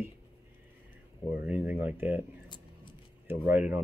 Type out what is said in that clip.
or anything like that. He'll write it on.